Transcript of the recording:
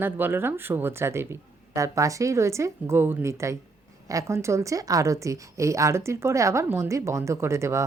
বলরাম, সুভদ্রা দেবী। তার পাশেই রয়েছে গৌর নিতাই। এখন চলছে আরতি। এই আরতির পরে আবার মন্দির বন্ধ করে দেওয়া।